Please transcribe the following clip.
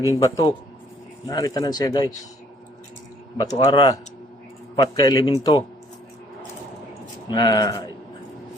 Naging bato. Naari tanan siya, guys. Bato ara, upat ka elemento nga.